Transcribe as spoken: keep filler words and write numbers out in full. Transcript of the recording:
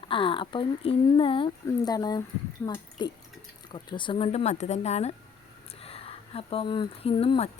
ആ അപ്പം ഇന്ന് എന്താണ് മത്തി. കുറച്ച് ദിവസം കൊണ്ട് മത്തി തന്നെയാണ്. അപ്പം ഇന്നും മത്തി.